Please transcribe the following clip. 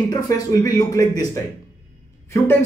Interface will be look like this type. Few times.